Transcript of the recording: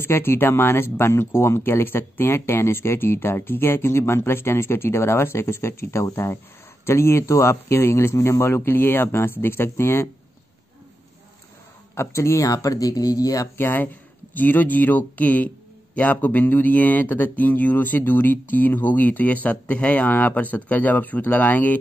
Square theta minus 1 को हम क्या लिख सकते हैं, tan square theta, ठीक है, क्योंकि 1 plus tan square theta बराबर sec square theta होता है। चलिए तो आपके इंग्लिश मीडियम वालों के लिए आप यहाँ से देख सकते हैं। अब चलिए यहाँ पर देख लीजिए आप क्या है, 0 0 के या आपको बिंदु दिए हैं तथा 3 0 से दूरी 3 होगी, तो यह सत्य है। यहाँ पर सत्य कर जब आप सूत्र लगाएंगे।